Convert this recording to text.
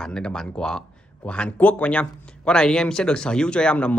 Bản này là bản của Hàn Quốc của anh em. Con này thì em sẽ được sở hữu cho em là.